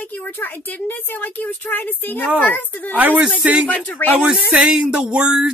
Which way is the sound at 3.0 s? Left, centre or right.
Right.